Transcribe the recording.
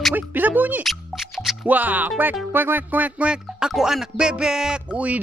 Wih, bisa bunyi. Wah, kwek, kwek, kwek, kwek, kwek. Aku anak bebek. Wih.